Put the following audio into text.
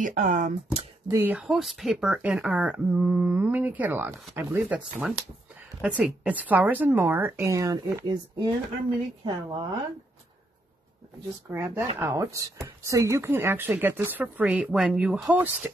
The host paper in our mini catalog. I believe that's the one. Let's see. It's Flowers and More, and it is in our mini catalog. Let me just grab that out. So you can actually get this for free when you host.